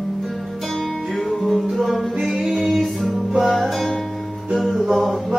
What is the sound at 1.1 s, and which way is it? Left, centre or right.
Music, centre.